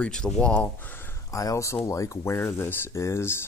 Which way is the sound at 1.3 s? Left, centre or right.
Left.